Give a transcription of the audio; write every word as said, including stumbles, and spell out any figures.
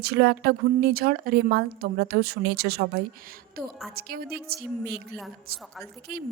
ছিল একটা ঘূর্ণিঝড় রেমাল, তোমরা তো শুনেছো সবাই। তো আজকেও দেখছি মেঘলা, সকাল থেকেই।